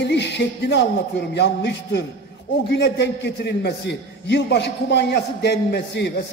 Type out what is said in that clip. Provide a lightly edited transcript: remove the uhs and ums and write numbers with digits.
Geliş şeklini anlatıyorum, yanlıştır. O güne denk getirilmesi, yılbaşı kumanyası denmesi.